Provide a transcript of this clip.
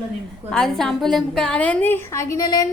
అది సంపులు అదేంది ఆ గిన్నెలేంది?